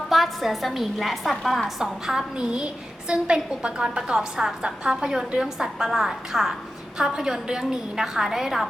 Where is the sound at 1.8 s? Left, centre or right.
Centre.